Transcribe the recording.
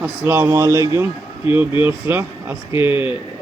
আসসালামু আলাইকুম প্রিয় ভিউয়ার্সরা, আজকে